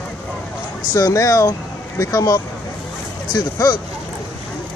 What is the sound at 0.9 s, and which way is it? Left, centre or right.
Speech, left.